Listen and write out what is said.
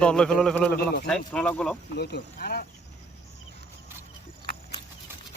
Loi félo, loi félo, loi félo. Sai, tuáñra golo. Loi to.